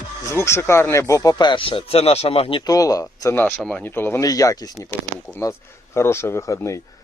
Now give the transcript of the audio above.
Звук шикарний, бо, по-перше, це наша магнітола, вони якісні по звуку, у нас хороший виходний.